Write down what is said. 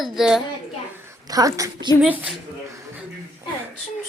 Evet, gel. Takipçimiz. Evet, şimdi.